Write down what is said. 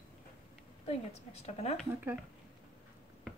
I think it's mixed up enough. Okay.